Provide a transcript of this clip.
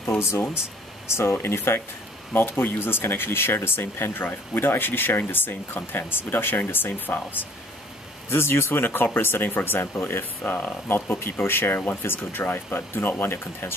Zones. So in effect, multiple users can actually share the same pen drive without actually sharing the same contents, without sharing the same files. This is useful in a corporate setting, for example, if multiple people share one physical drive but do not want their contents